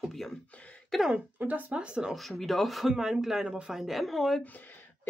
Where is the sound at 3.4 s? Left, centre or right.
Centre.